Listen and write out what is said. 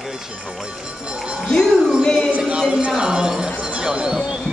You may begin now.